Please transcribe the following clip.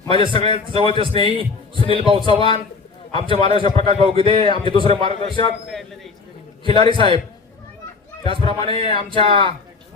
माझे सगळ्यात जवळचे स्नेही सुनील भाऊ चव्हाण, आमचे मार्गदर्शक प्रकाश भाऊ गिदे, आमचे दुसरे मार्गदर्शक खिलारी साहेब, त्याचप्रमाणे आमच्या.